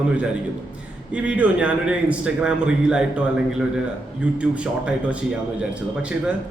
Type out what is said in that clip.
വിചാരിക്കുന്നു. ഈ വീഡിയോ ഞാനൊരു ഇൻസ്റ്റഗ്രാം റീലായിട്ടോ അല്ലെങ്കിൽ ഒരു യൂട്യൂബ് ഷോർട്ടായിട്ടോ ചെയ്യാമെന്ന് വിചാരിച്ചത്. പക്ഷേ ഇത്